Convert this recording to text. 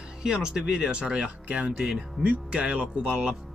Hienosti videosarja käyntiin Mykkä-elokuvalla.